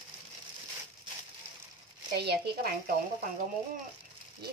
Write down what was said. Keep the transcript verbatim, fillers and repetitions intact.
Bây giờ khi các bạn trộn cái phần rau muống với